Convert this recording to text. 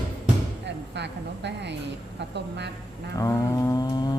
อันฝากขนมไปให้ข้าวต้มมัดนะ อ๋อ